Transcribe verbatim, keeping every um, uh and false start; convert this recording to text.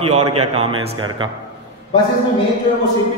और क्या काम है इस घर का? बस इसमें मेन जो है वो।